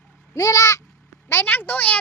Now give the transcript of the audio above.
นี่แหละ ได้นั่งตู้แอร์